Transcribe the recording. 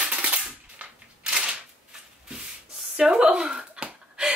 So.